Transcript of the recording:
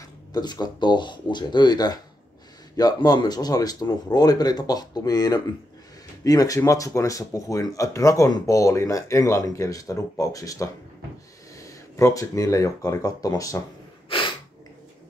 Täytyisi katsoa uusia töitä. Ja mä oon myös osallistunut roolipelitapahtumiin. Viimeksi Matsuconissa puhuin Dragon Ballin englanninkielisistä duppauksista. Propsit niille, jotka oli katsomassa.